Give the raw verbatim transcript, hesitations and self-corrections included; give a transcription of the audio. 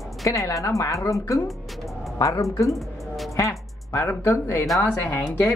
Cái này là nó mạ rơm cứng, mạ rơm cứng ha, mạ rơm cứng thì nó sẽ hạn chế.